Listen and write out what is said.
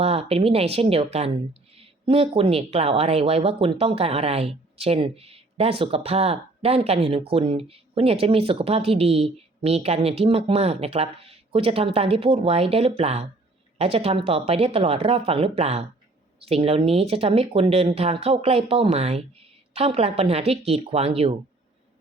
ว่าเป็นวินัยเช่นเดียวกัน เมื่อคุณเนี่ยกล่าวอะไรไว้ว่าคุณต้องการอะไร เช่น ด้านสุขภาพ ด้านการเงินของคุณ คุณอยากจะมีสุขภาพที่ดี มีการเงินที่มากๆนะครับ คุณจะทำตามที่พูดไว้ได้หรือเปล่า และจะทำต่อไปได้ตลอดรอดฝั่งหรือเปล่า สิ่งเหล่านี้จะทำให้คุณเดินทางเข้าใกล้เป้าหมาย ท่ามกลางปัญหาที่กีดขวางอยู่